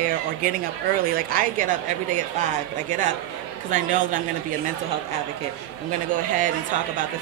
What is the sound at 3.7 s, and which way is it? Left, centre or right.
Speech, right.